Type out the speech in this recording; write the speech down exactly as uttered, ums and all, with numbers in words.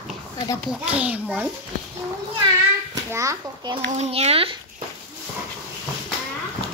Ada Pokemon. Ya, Pokemonnya.